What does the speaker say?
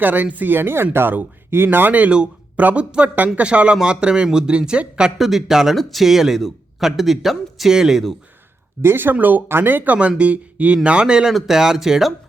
Currency అని అంటారు. ఈ నాణేలు ప్రభుత్వ టంకశాల మాత్రమే ముద్రించే కట్టుదిట్టాలను చేయలేదు, కట్టుదిట్టం చేయలేదు. దేశంలో అనేక మంది ఈ నాణేలను తయారు చేయడం